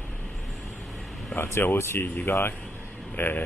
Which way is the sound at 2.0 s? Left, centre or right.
Left.